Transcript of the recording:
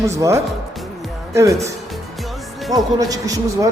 Var. Evet. Balkona çıkışımız var.